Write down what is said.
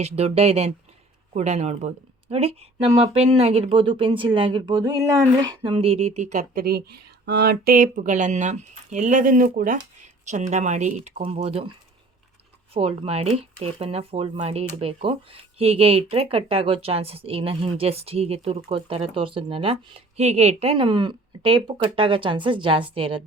ಎಷ್ಟು ದೊಡ್ಡ ಇದೆ ಅಂತ ಕೂಡ ನೋಡ್ಬೋದು. ನೋಡಿ, ನಮ್ಮ ಪೆನ್ ಆಗಿರ್ಬೋದು, ಪೆನ್ಸಿಲ್ ಆಗಿರ್ಬೋದು, ಇಲ್ಲ ಅಂದರೆ ನಮ್ಮದು ಈ ರೀತಿ ಕತ್ತರಿ, ಟೇಪ್ಗಳನ್ನು ಎಲ್ಲದನ್ನು ಕೂಡ ಚೆಂದ ಮಾಡಿ ಇಟ್ಕೊಬೋದು. ಫೋಲ್ಡ್ ಮಾಡಿ, ಟೇಪನ್ನು ಫೋಲ್ಡ್ ಮಾಡಿ ಇಡಬೇಕು. ಹೀಗೆ ಇಟ್ಟರೆ ಕಟ್ಟಾಗೋ ಚಾನ್ಸಸ್, ಈಗ ನಾನು ಹಿಂಗೆ ಜಸ್ಟ್ ಹೀಗೆ ತುರ್ಕೋ ಥರ ತೋರಿಸಿದ್ನಲ್ಲ, ಹೀಗೆ ಇಟ್ಟರೆ ನಮ್ಮ ಟೇಪು ಕಟ್ಟಾಗೋ ಚಾನ್ಸಸ್ ಜಾಸ್ತಿ ಇರುತ್ತೆ.